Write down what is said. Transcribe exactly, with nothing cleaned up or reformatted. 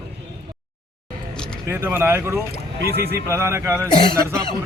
ప్రియతమ నాయకుడు, పిసిసి ప్రధాన కార్యదర్శి, నర్సాపూర్.